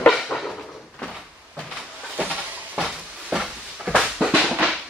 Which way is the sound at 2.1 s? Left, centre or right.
Right.